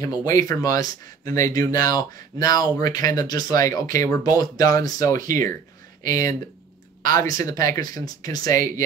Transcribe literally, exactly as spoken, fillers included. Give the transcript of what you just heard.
him away from us than they do now. Now we're kind of just like, okay, we're both done, so here. And obviously the Packers can, can say, yeah,